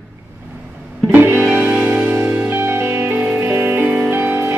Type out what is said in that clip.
(no speech)